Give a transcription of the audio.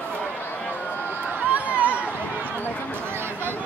係咪真係啊？